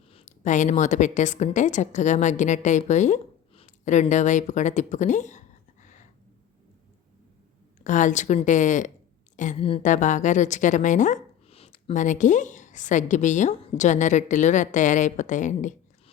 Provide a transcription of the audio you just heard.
పైన మూత పెట్టేసుకుంటే చక్కగా మగ్గినట్టు అయిపోయి రెండో వైపు కూడా తిప్పుకుని కాల్చుకుంటే ఎంత బాగా రుచికరమైన మనకి సగ్గుబియ్యం జొన్న రొట్టెలు తయారైపోతాయండి.